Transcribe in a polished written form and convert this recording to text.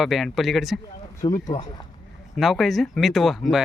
Band पलीकडचं? सुमित्वा. नाव काय हिचं? मितवा. बर.